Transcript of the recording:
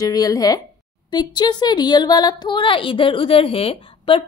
Material है। Picture से real वाला थोड़ा इधर उधर है, पर।